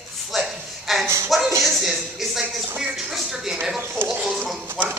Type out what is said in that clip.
Flick. And what it is, is it's like this weird twister game. We have a pole, goes from one